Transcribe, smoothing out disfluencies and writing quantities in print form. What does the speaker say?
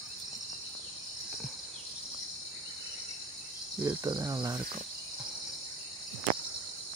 எடுத்தால் தான் நல்லாயிருக்கும்.